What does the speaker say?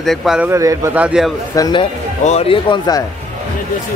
देख पा रहे हो रेट बता दिया सर ने। और ये कौन सा है? ये देसी।